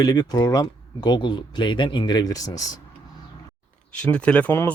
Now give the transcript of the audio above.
Böyle bir program Google Play'den indirebilirsiniz. Şimdi telefonumuz